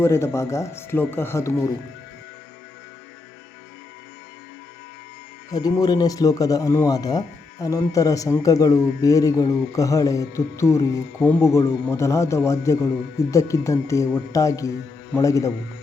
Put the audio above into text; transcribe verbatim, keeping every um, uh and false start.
ಮುಂದುವರೆದ ಭಾಗ ಶ್ಲೋಕ ಹದಿಮೂರು. ಹದಿಮೂರನೇ ಶ್ಲೋಕದ ಅನುವಾದ. ಅನಂತರ ಶಂಖಗಳು, ಭೇರಿಗಳು, ಕಹಳೆ, ತುತ್ತೂರಿ, ಕೊಂಬುಗಳು ಮೊದಲಾದ ವಾದ್ಯಗಳು ಇದ್ದಕ್ಕಿದ್ದಂತೆ ಒಟ್ಟಾಗಿ ಮೊಳಗಿದವು.